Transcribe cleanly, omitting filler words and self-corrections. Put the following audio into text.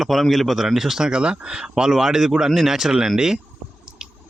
పొలంకి వెళ్ళిపోతారండి. చూస్తాను కదా, వాళ్ళు వాడేది కూడా అన్ని న్యాచురల్ అండి.